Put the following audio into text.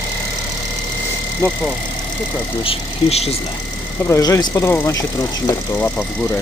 No to tylko jakąś chińszczyznę. Dobra, jeżeli spodobał Wam się ten odcinek, to łapa w górę.